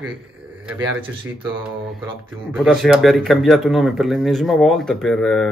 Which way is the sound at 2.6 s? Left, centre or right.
Centre.